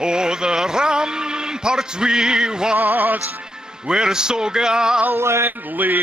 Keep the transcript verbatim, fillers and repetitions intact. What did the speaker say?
O'er the ramparts we watched were so gallantly.